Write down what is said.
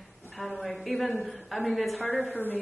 How do I even, I mean, it's harder for me.